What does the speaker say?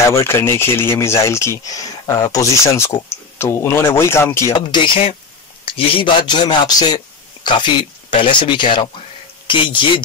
Divert करने के लिए मिसाइल की पोजीशंस को, तो उन्होंने वही काम किया। अब देखें, यही बात जो है मैं आपसे काफ़ी पहले से भी कह रहा हूँ कि ये।